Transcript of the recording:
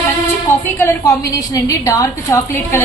మంచి coffee colour combination అండి, dark chocolate colour.